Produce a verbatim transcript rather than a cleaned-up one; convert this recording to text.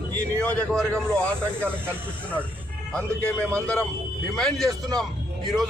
ఈ నియోజకవర్గంలో ఆటంకాలు కల్పిస్తున్నాడు. అందుకే మేమందరం డిమాండ్ చేస్తున్నాం ఈరోజు.